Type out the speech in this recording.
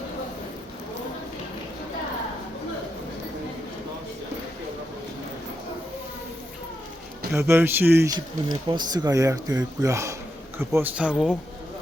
8시 20분에 버스가 예약되어 있고요. 그 버스 타고.